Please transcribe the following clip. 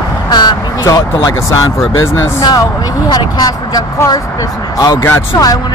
To like a sign for a business? No, he had a cash for junk cars business. Oh, gotcha. So I wanted